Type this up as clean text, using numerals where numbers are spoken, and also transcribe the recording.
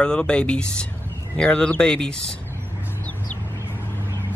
Our little babies. Here are little babies.